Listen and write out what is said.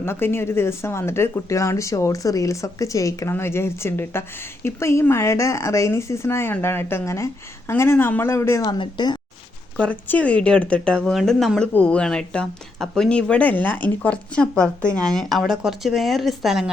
എന്നൊക്കെ ഇനി ഒരു ദിവസം വന്നിട്ട് കുട്ടികളെ കൊണ്ട് ഷോർട്സ് റീൽസൊക്കെ ചെയ്യിക്കണം എന്ന് വിചാരിച്ചിട്ടുണ്ട് കേട്ടോ. ഇപ്പോൾ ഈ മഴയുടെ റെയിനി സീസൺ ആയതുകൊണ്ടാണ് കേട്ടോ അങ്ങനെ നമ്മളിവിടെ വന്നിട്ട് കുറച്ച് വീഡിയോ എടുത്തിട്ടോ വീണ്ടും നമ്മൾ പോവുകയാണ് കേട്ടോ. അപ്പോൾ ഇനി ഇവിടെ അല്ല, ഇനി കുറച്ചപ്പുറത്ത് ഞാൻ അവിടെ കുറച്ച് വേറൊരു സ്ഥലം.